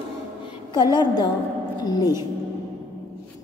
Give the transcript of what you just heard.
Color the leaf.